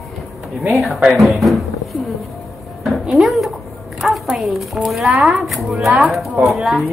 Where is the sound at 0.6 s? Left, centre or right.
Centre.